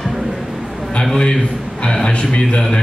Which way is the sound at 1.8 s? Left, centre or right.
Left.